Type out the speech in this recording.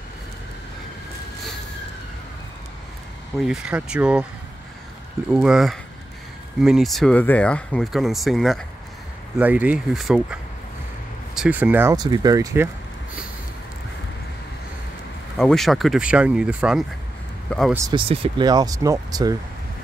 Well, you've had your little mini tour there, and we've gone and seen that lady who fought tooth and nail to be buried here. I wish I could have shown you the front, but I was specifically asked not to.